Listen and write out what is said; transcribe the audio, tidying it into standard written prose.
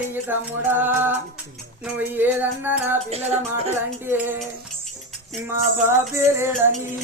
తమ్ముడా, నువ్వు ఏదన్నా నా పిల్లల మాటలంటే మా బాబే లేడని.